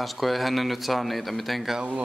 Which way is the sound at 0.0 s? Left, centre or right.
Centre.